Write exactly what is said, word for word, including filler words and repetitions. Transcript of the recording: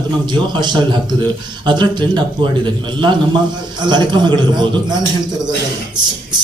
ಅದು ನಾವು ಜಿಯೋ ಹಾಟ್ಸ್ಟಾರ್ ಹಾಕ್ತಿದ್ದೇವೆ. ಅದರ ಟ್ರೆಂಡ್ ಅಪ್ವರ್ಡ್ ಇದೆ. ನೀವೆಲ್ಲ ನಮ್ಮ ಕಾರ್ಯಕ್ರಮಗಳಿರ್ಬೋದು. ನಾನು ಹೇಳ್ತಾ ಇರೋದಲ್ಲ.